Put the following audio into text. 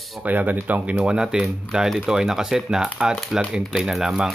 Kaya ganito ang kinuha natin dahil ito ay nakaset na at plug and play na lamang.